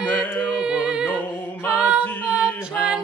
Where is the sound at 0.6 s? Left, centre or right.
Right.